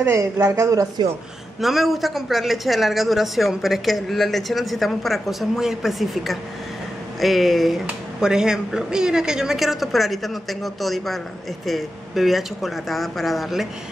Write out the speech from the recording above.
De larga duración. No me gusta comprar leche de larga duración, pero es que la leche la necesitamos para cosas muy específicas. Por ejemplo, mira que yo me quiero, pero ahorita no tengo toddy para bebida chocolatada para darle.